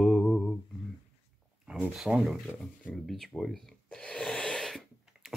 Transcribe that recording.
An old song of the Beach Boys.